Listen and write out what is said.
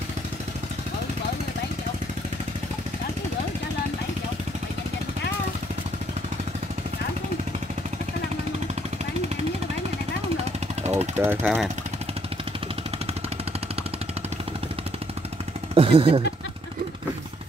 Bự bự 70. Cỡ ký rưỡi trở lên 70. Mày nhìn nhìn cá. Cỡ xuống. Cái lông lên luôn. Bán cho em với tôi bán cho này bán không được. Ok, phải không?